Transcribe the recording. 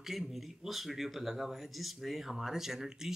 कि मेरी उस वीडियो पर लगा हुआ है जिसमें हमारे चैनल टी।